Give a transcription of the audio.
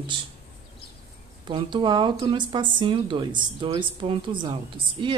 Ponto alto no espacinho 2, 2 pontos altos. E